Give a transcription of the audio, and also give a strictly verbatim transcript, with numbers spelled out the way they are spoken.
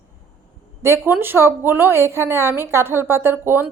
দেখুন, সবগুলো এখানে আমি কাঁঠাল পাতার কোন।